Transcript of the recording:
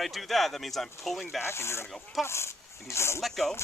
I do that, that means I'm pulling back, and you're going to go pop, and he's going to let go.